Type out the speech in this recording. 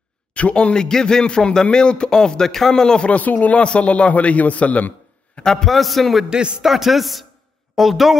To only give him from the milk of the camel of Rasulullah sallallahu alayhi wasallam. A person with this status, although